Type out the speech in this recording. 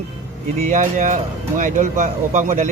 Ideya niya mga idol pa upang madali.